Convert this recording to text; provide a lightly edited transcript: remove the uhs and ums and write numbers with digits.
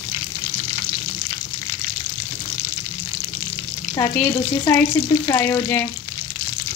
ताकि ये दूसरी साइड से भी फ्राई हो जाए।